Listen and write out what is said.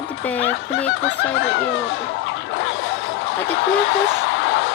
Hadi be, kuleye koşsaydı iyi olurdu. Hadi kuleye koş.